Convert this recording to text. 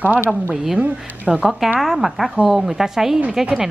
Có rong biển, rồi có cá mà cá khô người ta sấy cái này.